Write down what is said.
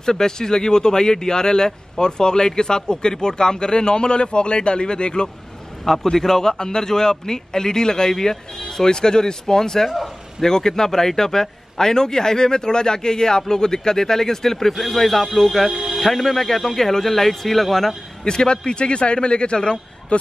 सबसे बेस्ट चीज़ लगी वो तो भाई ये DRL है और फॉग लाइट के साथ ओके रिपोर्ट काम कर रहे हैं। नॉर्मल वाले फॉग लाइट डाली हुई है, देख लो आपको दिख रहा होगा। अंदर जो है अपनी LED लगाई हुई है। सो इसका जो रिस्पॉन्स है देखो कितना ब्राइट अप है। I know कि हाईवे में थोड़ा जाके ये आप लोगों को दिक्कत देता है, लेकिन still preference wise आप लोगों का है। ठंड में मैं कहता हूँ कि हेलोजन लाइट्स ही लगवाना। इसके बाद पीछे की साइड में लेके चल रहा हूँ तो।